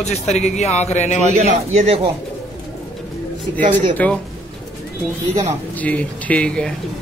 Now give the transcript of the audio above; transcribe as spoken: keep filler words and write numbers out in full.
इस तरीके की आंख रहने वाली है ना। ये देखो सिक्का भी देखो, ठीक है ना जी, ठीक है।